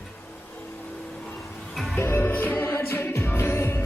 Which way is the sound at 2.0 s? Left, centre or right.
Left.